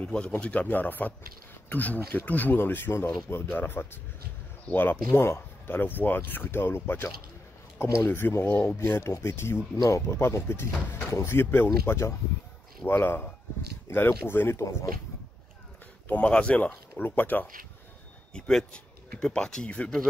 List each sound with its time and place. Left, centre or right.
0.0 s speech: left
9.8 s speech: left
11.8 s speech: left
12.8 s speech: left
14.6 s speech: left
16.1 s speech: left
17.0 s speech: left
18.3 s speech: centre